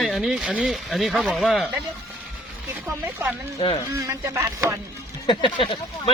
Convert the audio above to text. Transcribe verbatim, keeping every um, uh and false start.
อันนี้อันนี้อันนี้เขาบอกว่า เดี๋ยวปิดคมไว้ก่อนมัน เออ อืมมันจะบาดก่อน